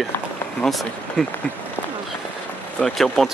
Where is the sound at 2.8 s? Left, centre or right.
Centre.